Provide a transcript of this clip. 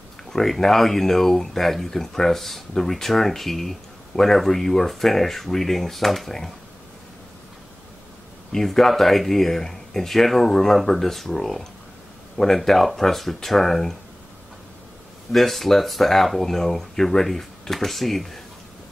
Great, now you know that you can press the return key whenever you are finished reading something. You've got the idea. In general, remember this rule. When in doubt, press return. This lets the Apple know you're ready to proceed.